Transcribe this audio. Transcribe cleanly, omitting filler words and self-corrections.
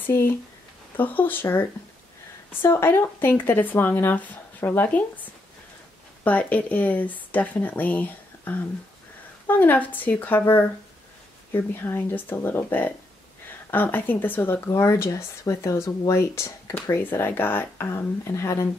See the whole shirt. So I don't think that it's long enough for leggings, but it is definitely long enough to cover your behind just a little bit. I think this would look gorgeous with those white capris that I got and had in